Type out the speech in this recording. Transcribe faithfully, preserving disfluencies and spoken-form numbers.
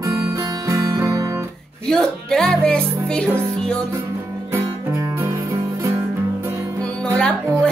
Y otra desilusión no la puedo.